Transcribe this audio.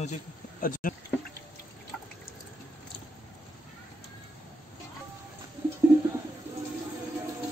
Arjun.